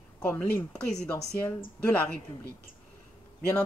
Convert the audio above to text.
comme l'hymne présidentiel de la République. Bien.